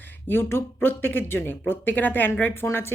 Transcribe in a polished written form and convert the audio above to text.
YouTube প্রত্যেকের জন্যে, প্রত্যেকের হাতে অ্যান্ড্রয়েড ফোন আছে।